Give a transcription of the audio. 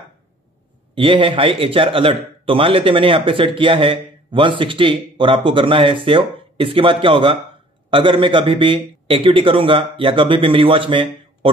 ये है high HR alert. तो मान लेते हैं मैंने यहाँ पे सेट किया है 160 और आपको करना है सेव। इसके बाद क्या होगा, अगर मैं कभी भी एक्टिविटी करूंगा या कभी भी मेरी वॉच में।